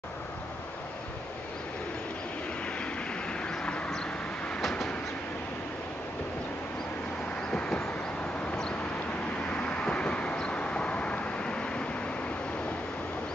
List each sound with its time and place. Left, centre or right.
2.6 s vehicle: centre
4.6 s train: centre
7.5 s vehicle: centre
9.5 s vehicle: centre